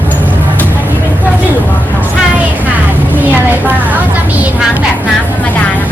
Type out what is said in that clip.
อันนี้เป็นเครื่องดื่มเหรอคะ ใช่ค่ะ มีอะไรบ้าง ก็จะมีทั้งแบบน้ำธรรมดานะคะ